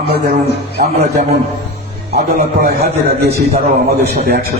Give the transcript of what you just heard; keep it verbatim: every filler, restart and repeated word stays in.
আমরা যেমন আমরা যেমন আদালত পাড়ায় হাজিরা দিয়েছি, তারাও আমাদের সাথে একসাথে।